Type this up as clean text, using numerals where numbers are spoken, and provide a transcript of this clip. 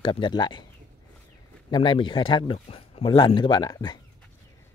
Cập nhật lại. Năm nay mình khai thác được một lần thôi các bạn ạ. Này.